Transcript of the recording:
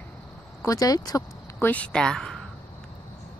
꼬절초꽃이다.